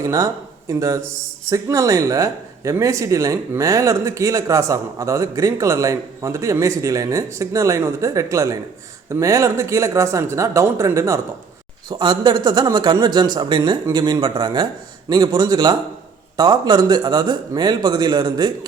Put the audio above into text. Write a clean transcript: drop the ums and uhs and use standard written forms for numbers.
பார்த்தீங்கன்னா இந்த சிக்னல் லைனில் MACD line மேலேருந்து கீழே கிராஸ் ஆகணும். அதாவது green colour line வந்துட்டு MACD line, signal line வந்துட்டு red colour line. மேலேருந்து கீழே கிராஸ் ஆனிச்சுன்னா டவுன் ட்ரெண்டுன்னு அர்த்தம். ஸோ அந்த இடத்த தான் நம்ம கன்வர்ஜென்ஸ் அப்படின்னு இங்கே மீன் பண்ணுறாங்க. நீங்கள் புரிஞ்சுக்கலாம். டாப்லேருந்து, அதாவது மேல் பகுதியிலேருந்து.